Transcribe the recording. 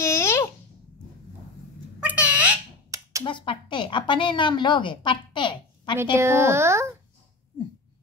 बस पट्टे, अपने नाम लोगे पट्टे पट्टे।